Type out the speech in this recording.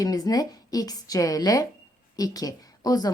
Ne? XCl2. O zaman